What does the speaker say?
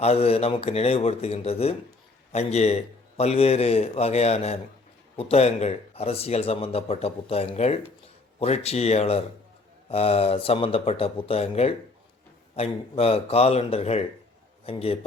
அது நமக்கு நினைவுபடுத்துகின்றது. அங்கே பல்வேறு வகையான புத்தகங்கள், அரசியல் சம்பந்தப்பட்ட புத்தகங்கள், புரட்சியாளர் சம்பந்தப்பட்ட புத்தகங்கள், காலண்டர்கள் அங்கே.